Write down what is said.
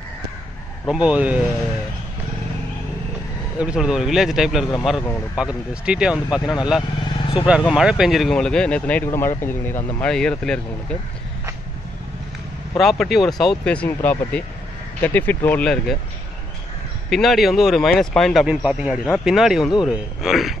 ரொம்ப ஒரு எப்படி சொல்கிறது, ஒரு வில்லேஜ் டைப்பில் இருக்கிற மாதிரி இருக்கும் உங்களுக்கு பார்க்குறது. ஸ்ட்ரீட்டே வந்து பார்த்தீங்கன்னா நல்லா சூப்பராக இருக்கும். மழை பெஞ்சிருக்கு உங்களுக்கு, நேற்று நைட்டு கூட மழை பெஞ்சிருக்கு. நீர் அந்த மழை ஈரத்துலேயே இருக்குது உங்களுக்கு. ப்ராப்பர்ட்டி ஒரு south facing property, 30 feet ரோடில் இருக்குது. பின்னாடி வந்து ஒரு மைனஸ் பாயிண்ட் அப்படின்னு பார்த்தீங்க அப்படின்னா, பின்னாடி வந்து ஒரு